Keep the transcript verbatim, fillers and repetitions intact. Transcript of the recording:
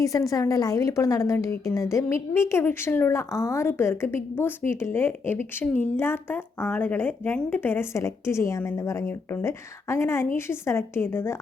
Season സെവന്റെ ലൈവിൽ ഇപ്പോൾ നടന്നുകൊണ്ടിരിക്കുന്നത് മിഡ് വീക്ക് എവിക്ഷനിലുള്ള ആറ് പേർക്ക് ബിഗ് ബോസ് വീട്ടിലെ എവിക്ഷൻ ഇല്ലാത്ത ആളുകളെ രണ്ട് പേരെ സെലക്ട് ചെയ്യാമെന്ന് പറഞ്ഞിട്ടുണ്ട്. അങ്ങനെ അനീഷ് സെലക്ട് ചെയ്തത്.